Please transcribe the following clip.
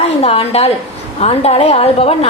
இந்த ஆண்டாள். ஆண்டாளை ஆள்பவன்.